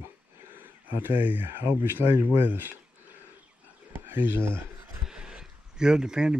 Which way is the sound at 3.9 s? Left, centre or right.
Right.